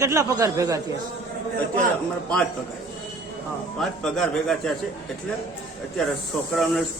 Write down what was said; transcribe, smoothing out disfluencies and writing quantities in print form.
કેટલા પગાર ભેગા થયા છે? અત્યારે અમારે 5 પગાર, 5 પગાર ભેગા થયા છે. એટલે અત્યારે છોકરાઓને.